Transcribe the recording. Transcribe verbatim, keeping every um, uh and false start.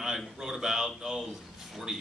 I wrote about, oh, forty